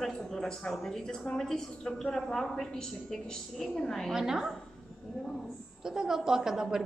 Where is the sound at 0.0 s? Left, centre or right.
Centre.